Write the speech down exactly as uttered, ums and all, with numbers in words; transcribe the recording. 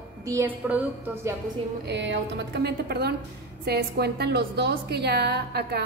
diez productos. Ya pusimos eh, automáticamente, perdón, se descuentan los dos que ya acabamos.